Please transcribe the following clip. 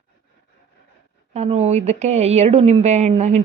ನಾನು ಇದಕ್ಕೆ 2 ನಿಂಬೆಹಣ್ಣು.